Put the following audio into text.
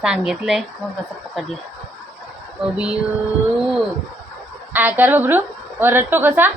सांगितलंय मग कसं पकडलं. बबियू आकार बबरू ओरडतो कसा.